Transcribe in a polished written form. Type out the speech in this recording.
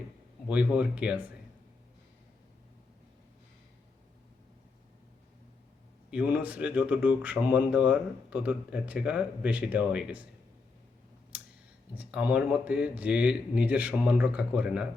ভয় পাওয়ার কি আছে? ইউনূসরে যতটুক সম্মান দেওয়ার তত এর থেকে বেশি দেওয়া হয়ে গেছে। আমার মতে যে নিজের সম্মান রক্ষা করে না,